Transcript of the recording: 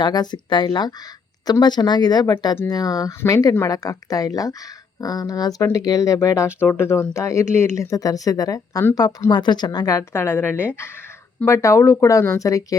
ಜಾಗ ಸಿಗ್ತಾಯಿಲ್ಲ. ತುಂಬ ಚೆನ್ನಾಗಿದೆ, ಬಟ್ ಅದನ್ನ ಮೇಂಟೈನ್ ಮಾಡೋಕ್ಕಾಗ್ತಾಯಿಲ್ಲ. ನನ್ನ ಹಸ್ಬೆಂಡಿಗೆ ಹೇಳಿದೆ ಬೇಡ ಅಷ್ಟು ದೊಡ್ಡದು ಅಂತ, ಇರಲಿ ಇರಲಿ ಅಂತ ತರಿಸಿದ್ದಾರೆ. ನನ್ನ ಪಾಪು ಮಾತ್ರ ಚೆನ್ನಾಗಿ ಆಡ್ತಾಳೆ ಅದರಲ್ಲಿ. ಬಟ್ ಅವಳು ಕೂಡ ಒಂದೊಂದು ಸರಿ.